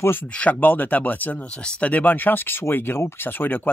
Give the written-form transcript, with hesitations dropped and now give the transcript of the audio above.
pouces de chaque bord de ta bottine. Si t'as des bonnes chances qu'il soit gros et que ça soit de quoi.